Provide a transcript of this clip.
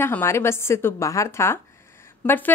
हमारे बस से तो बाहर था, बट फिर।